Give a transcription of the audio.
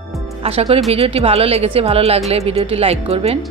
আশা করি ভিডিওটি ভালো লেগেছে। ভালো লাগলে ভিডিওটি লাইক করবেন।